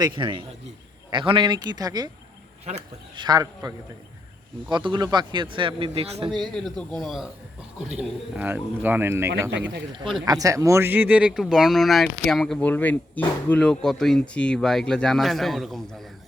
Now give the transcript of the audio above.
এখানে এখন এখানে কি থাকে? শার্ক পাখি। শার্ক পাখি থাকে। কতগুলো পাখি আছে আপনি দেখছেন? এটা তো গোনা কঠিন। গণেন নাই কখনো। আচ্ছা, মসজিদের একটু বর্ণনা কি আমাকে বলবেন? ইটগুলো কত ইঞ্চি বা এগুলো জানা আছে? ওরকম জানা।